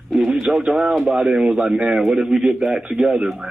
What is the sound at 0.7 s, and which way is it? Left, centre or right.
A man's voice, centre.